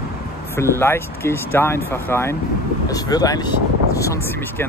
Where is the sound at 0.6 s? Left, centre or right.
Centre.